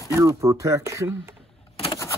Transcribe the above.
Ear protection.